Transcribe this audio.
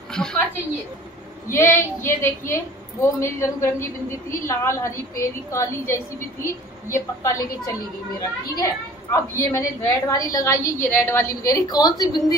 क्या चाहिए? ये देखिए, वो मेरी रंग बिरंगी बिंदी थी, लाल हरी पेरी काली जैसी भी थी, ये पत्ता लेके चली गई मेरा, ठीक है। अब ये मैंने रेड वाली लगाई है, ये रेड वाली भी कह रही कौन सी बिंदी।